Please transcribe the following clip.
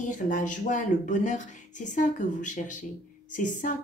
La joie, le bonheur, c'est ça que vous cherchez. C'est ça.